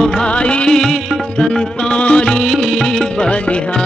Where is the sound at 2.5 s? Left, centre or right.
Centre.